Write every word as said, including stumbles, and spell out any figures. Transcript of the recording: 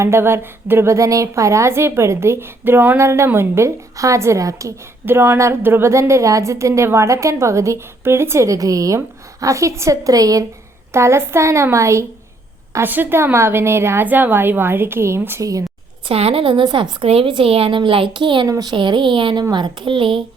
പാണ്ഡവർ ദ്രുപദനെ പരാജയപ്പെടുത്തി ദ്രോണറുടെ മുൻപിൽ ഹാജരാക്കി. ദ്രോണർ ദ്രുപദന്റെ രാജ്യത്തിന്റെ വടക്കൻ പകുതി പിടിച്ചെടുക്കുകയും അഹിച്ഛത്രയിൽ തലസ്ഥാനമായി അശ്വത്ഥാമാവിനെ രാജാവായി വാഴിക്കുകയും ചെയ്യുന്നു. ചാനൽ ഒന്ന് സബ്സ്ക്രൈബ് ചെയ്യാനും ലൈക്ക് ചെയ്യാനും ഷെയർ ചെയ്യാനും മറക്കല്ലേ.